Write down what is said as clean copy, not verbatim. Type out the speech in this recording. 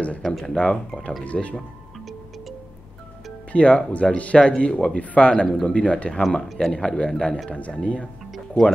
Za serikali mtandao watawezeshwa. Pia uzalishaji wa vifaa na miundombinu ya TEHAMA, yani hardware ya ndani ya Tanzania, kuwa.